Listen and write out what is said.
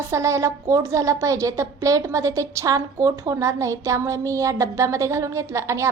मसाला याला कोट झाला पाहिजे, तर प्लेटमध्ये ते छान कोट होणार नाही, त्यामुळे मी या डब्यामध्ये घालून घेतलं आणि.